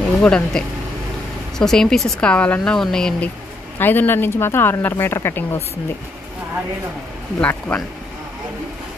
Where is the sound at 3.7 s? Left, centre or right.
Left.